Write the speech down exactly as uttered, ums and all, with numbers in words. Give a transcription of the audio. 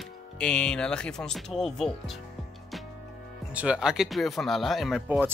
En hulle gee vir ons twaalf volt. So ek het twee van hulle en my pa het.